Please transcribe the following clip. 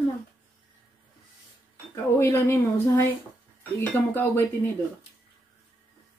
Kauwi lang nimo usahay di ka mo kaugay tinidor.